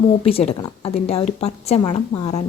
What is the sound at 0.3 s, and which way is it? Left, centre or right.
A woman's voice, left.